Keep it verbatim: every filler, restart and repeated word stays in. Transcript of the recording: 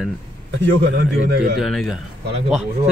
有可能丢那个丢那个法兰克福是吧？